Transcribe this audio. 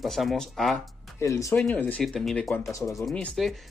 Pasamos a el sueño, es decir, te mide cuántas horas dormiste.